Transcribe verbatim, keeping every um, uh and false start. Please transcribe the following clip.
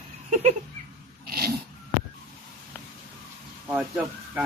ขอจบการ